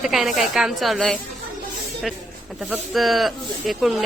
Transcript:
काय ना काय काम चालू आहे. आता फक्त ते कुंड.